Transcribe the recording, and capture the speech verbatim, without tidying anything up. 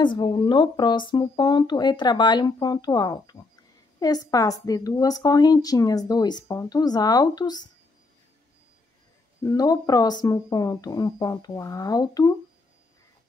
Vou no próximo ponto e trabalho um ponto alto. Espaço de duas correntinhas, dois pontos altos. No próximo ponto, um ponto alto.